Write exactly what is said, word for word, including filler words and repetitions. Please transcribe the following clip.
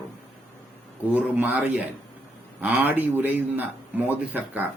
കൂറുമാറിയാൽ ആടി ഉലയുന്ന മോദി സർക്കാർ.